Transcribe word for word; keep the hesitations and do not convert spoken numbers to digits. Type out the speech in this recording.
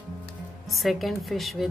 Second fish with.